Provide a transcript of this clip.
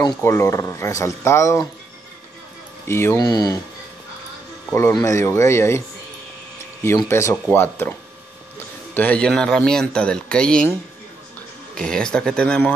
Un color resaltado y un color medio gay ahí y un peso 4. Entonces yo en la herramienta del keying, que es esta que tenemos.